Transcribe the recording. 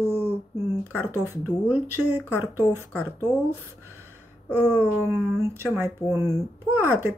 Cartof dulce, cartof, cartof, ce mai pun? Poate.